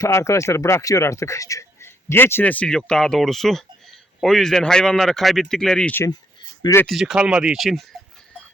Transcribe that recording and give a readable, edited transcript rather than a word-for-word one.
Arkadaşlar bırakıyor artık. Geç nesil yok daha doğrusu. O yüzden hayvanları kaybettikleri için, üretici kalmadığı için.